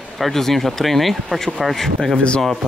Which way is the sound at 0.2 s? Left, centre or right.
Centre.